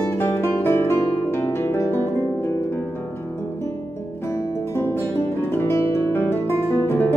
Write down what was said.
(no speech)